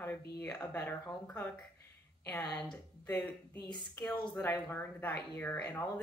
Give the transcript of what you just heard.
How to be a better home cook, and the skills that I learned that year and all of